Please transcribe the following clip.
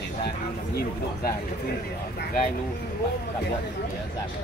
Để ra nhưng mà nhìn cái độ dài của chum của nó, độ gai nu thì các bạn cảm nhận được cái dài.